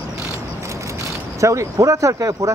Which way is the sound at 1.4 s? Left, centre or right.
Right.